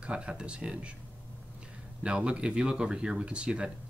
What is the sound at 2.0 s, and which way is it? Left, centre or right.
Speech, centre.